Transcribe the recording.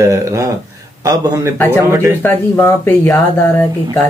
रहा। अब हमने अच्छा, मुझे उस्ताद जी वहाँ पे याद आ रहा है कि।